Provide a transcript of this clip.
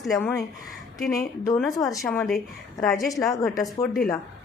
असल्यामुळे तिने 2च वर्षामध्ये राजेशला घटस्फोट दिला.